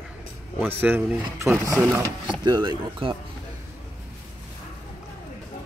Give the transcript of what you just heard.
170, 20% off. Still ain't gonna cop.